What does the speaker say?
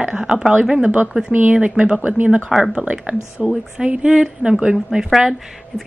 I'll probably bring the book with me, like my book with me in the car, but like I'm so excited and I'm going with my friend. It's